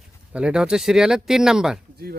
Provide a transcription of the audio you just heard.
তাহলে এটা হচ্ছে সিরিয়ালের 3 নাম্বার। জি।